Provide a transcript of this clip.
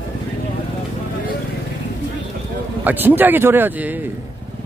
아, 진작에 저래야지.